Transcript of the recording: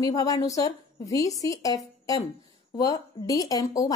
हमीभावानुसार VCFM व DMO.